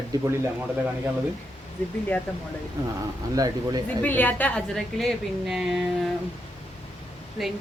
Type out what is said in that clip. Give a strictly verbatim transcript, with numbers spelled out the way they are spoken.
അടിപൊളി മോഡലാണ് കാണിക്കാനുള്ളത്. സിബില്ലാത്ത മോഡൽ. ആ ആ, നല്ല അടിപൊളി. സിബില്ലാത്ത അജ്രക്കില്, പിന്നെ പ്ലെയിൻ.